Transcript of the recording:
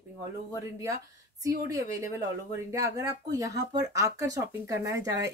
All over India, COD available all over India. अगर आपको यहाँ पर आकर शॉपिंग करना है, যারা।